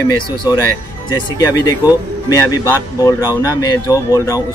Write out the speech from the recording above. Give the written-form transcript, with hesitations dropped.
महसूस हो रहा है। जैसे कि अभी देखो, मैं अभी बात बोल रहा हूँ ना, मैं जो बोल रहा हूँ।